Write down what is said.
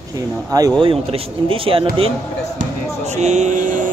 Sino? Ay, oh, yung tres. Hindi, si ano din? Si...